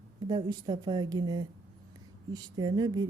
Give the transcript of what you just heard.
Bu da 3 defa yine işleniyor. 1.